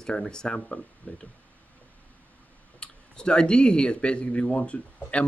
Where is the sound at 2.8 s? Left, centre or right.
Centre.